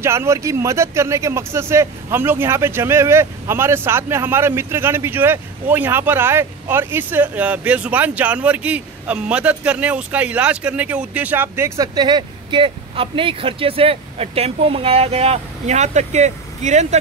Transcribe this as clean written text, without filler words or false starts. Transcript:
जानवर की मदद करने के मकसद से हम लोग यहाँ पे जमे हुए। हमारे साथ में हमारे मित्रगण भी जो है वो यहाँ पर आए और इस बेज़ुबान जानवर की मदद करने, उसका इलाज करने के उद्देश्य आप देख सकते हैं कि अपने ही खर्चे से टेम्पो मंगाया गया, यहाँ तक के किरेन तक।